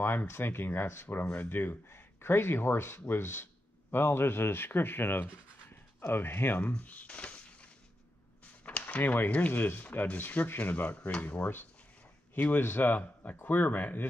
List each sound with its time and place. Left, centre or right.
0.0 s speech: left
6.7 s a sound: centre
8.6 s speech: centre